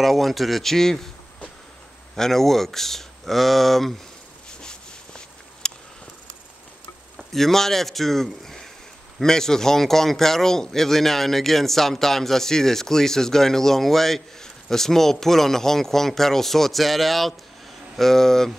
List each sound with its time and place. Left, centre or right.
0.0 s speech: centre
2.1 s speech: centre
4.5 s a sound: centre
7.2 s a man's voice: centre